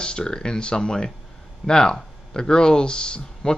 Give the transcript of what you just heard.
In some way. Now, the girls, what